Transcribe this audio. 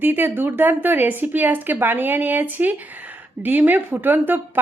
দিতে দুর্দান্ত রেসিপি আজকে বানিয়ে নিয়েছি, ডিমে ফুটন্ত।